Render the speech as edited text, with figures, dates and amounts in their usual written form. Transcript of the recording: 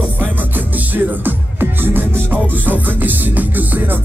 Auf einmal kennt mich jeder. Sie nennen mich August, auch wenn ich sie nie gesehen hab.